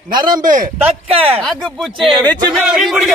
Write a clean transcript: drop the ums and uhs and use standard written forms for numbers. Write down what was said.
நரம்பு தக்க நாக்கு பூச்சி வச்சு மீன் பிடிக்க.